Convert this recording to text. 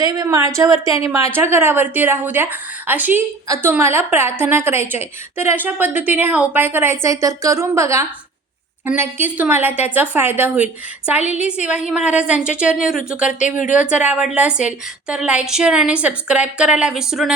सदैव माझ्यावरती आणि माझ्या घरावरती राहू द्या, अशी तुम्हाला प्रार्थना करायची आहे. तर अशा पद्धतीने हा उपाय करायचा आहे. तर करून बघा, नक्कीच तुम्हाला त्याचा फायदा होईल. चाललेली सेवा ही महाराजांच्या चरणी रुजू करते. व्हिडिओ जर आवडला असेल तर लाईक, शेअर आणि सबस्क्राईब करायला विसरू नका.